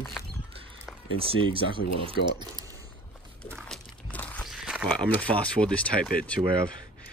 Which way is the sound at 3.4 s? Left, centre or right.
Centre.